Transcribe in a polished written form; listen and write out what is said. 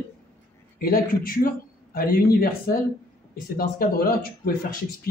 Et la culture, elle est universelle. Et c'est dans ce cadre-là que tu pouvais faire Shakespeare.